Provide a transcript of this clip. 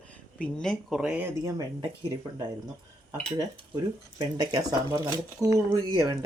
പിന്നെ കുറേ അധികം വെണ്ടയ്ക്ക ഇരിപ്പുണ്ടായിരുന്നു. അപ്പോൾ ഒരു വെണ്ടയ്ക്ക സാമ്പാർ, നല്ല കുറുകിയ വെണ്ടയ്ക്ക.